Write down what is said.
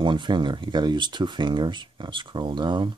One finger. You got to use two fingers. You got to scroll down.